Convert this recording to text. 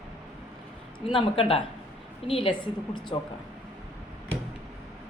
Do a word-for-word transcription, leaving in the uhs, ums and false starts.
ഇനി നമുക്കണ്ട ഇനി ഈ ലസ്സി ഇത് കുടിച്ച് നോക്കാം.